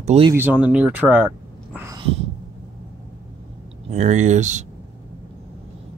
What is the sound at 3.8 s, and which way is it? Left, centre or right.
Speech, right.